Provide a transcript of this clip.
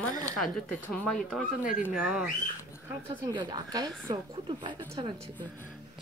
하는 것도 안 좋대. 점막이 떨어져 내리면 상처 생겨. 아까 했어. 코도 빨갛잖아 지금.